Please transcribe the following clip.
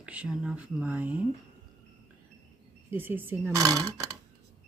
Of mine. This is in a mug.